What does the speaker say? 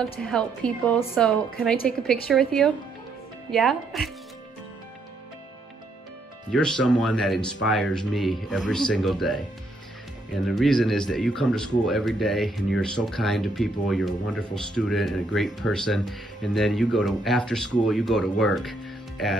To help people, so can I take a picture with you? Yeah? You're someone that inspires me every single day. And the reason is that you come to school every day and you're so kind to people, you're a wonderful student and a great person. And then you go to, after school, you go to work.